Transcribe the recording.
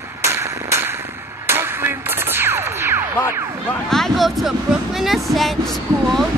Brooklyn. I go to Brooklyn Ascent School.